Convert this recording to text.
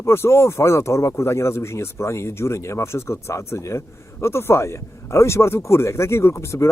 Po prostu, o, fajna torba, kurde, ani razu mi się nie spranie, nie, dziury nie ma, wszystko cacy, nie? No to fajnie. Ale oni się martwią, kurde, jak takiego kupi sobie.